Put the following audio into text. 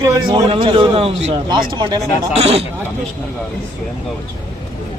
3 నెలలు జరుగుతూ ఉంది sir. Last Monday. Commissioner గారు స్వయంగా వచ్చారు.